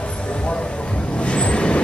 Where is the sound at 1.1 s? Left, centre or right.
Left.